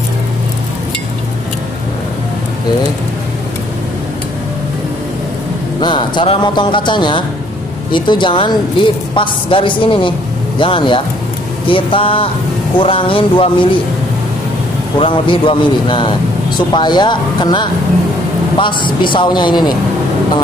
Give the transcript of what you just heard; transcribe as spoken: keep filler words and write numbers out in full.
Oke. Nah, cara motong kacanya itu jangan di pas garis ini nih, jangan ya. Kita kurangin dua mili, kurang lebih dua mili. Nah, supaya kena pas pisaunya ini nih.